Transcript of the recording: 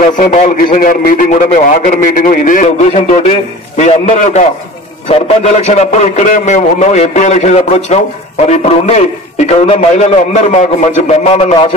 రస బాలకృష్ణ గారి మీటింగ్ కూడా మేము ఆఖరి మీటింగ్ ఇదే ఉద్దేశంతో మీ అందరి యొక్క సర్పంచ్ ఎలక్షన్ అప్పుడు ఇక్కడే మేము ఉన్నాం, ఎంపీ ఎలక్షన్ అప్పుడు వచ్చినాం. మరి ఇప్పుడు ఉండి ఇక్కడ ఉన్న మహిళలు అందరూ మాకు మంచి బ్రహ్మాండంగా.